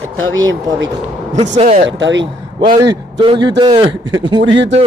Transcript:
Está bien, papito. What's that? Está bien. Why don't you dare? What are you doing?